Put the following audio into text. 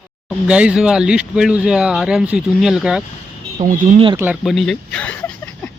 Guys, હવે આ list પડ્યું છે, આ RMC junior clerk, તો હું જુનિયર ક્લાર્ક બની જાય.